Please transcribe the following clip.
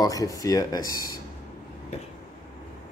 AGV is.